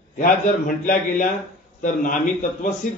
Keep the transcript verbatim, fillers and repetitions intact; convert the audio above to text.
ह्या जर म्हटल्या गेल्या तर नामी तत्व सिद्ध.